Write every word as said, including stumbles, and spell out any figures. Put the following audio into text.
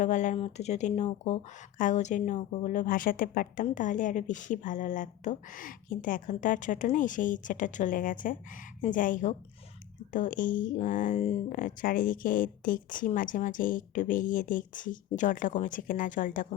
ছোটোবেলার মতো যদি নৌকো, কাগজের নৌকোগুলো ভাসাতে পারতাম তাহলে আরও বেশি ভালো লাগতো, কিন্তু এখন তো আর ছোটো নেই, সেই ইচ্ছাটা চলে গেছে। যাই হোক, তো এই চারিদিকে দেখছি, মাঝে মাঝে একটু বেরিয়ে দেখছি জলটা কমেছে কিনা, জলটা কমে।